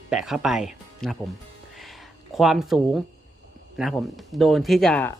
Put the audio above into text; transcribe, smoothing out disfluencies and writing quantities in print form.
แปะเข้าไปนะผม ความสูง นะผมโดรนที่จะ